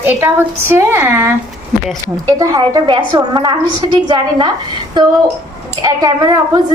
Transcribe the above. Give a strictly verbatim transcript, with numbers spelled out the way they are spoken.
এটা হচ্ছে আহ, বেসন। এটা হ্যাঁ, এটা বেসন, মানে আমি সঠিক জানি না, তো ক্যামেরা অপোজিট।